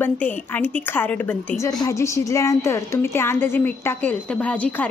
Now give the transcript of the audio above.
बनते आणि ती खारट बनते. जर भाजी शिजल्यानंतर तुम्ही ते अंदाजे मीठ टाकेल तर भाजी खारट.